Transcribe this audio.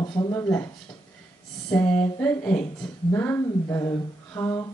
Off on the left. 7, 8, mambo, half.